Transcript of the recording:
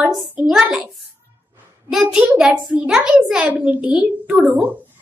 In your life. They think that freedom is the ability to do.